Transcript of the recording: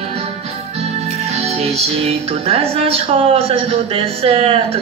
Beijei todas as rosas do deserto.